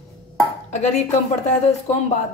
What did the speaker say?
अगर ये कम पड़ता है तो इसको हम बाद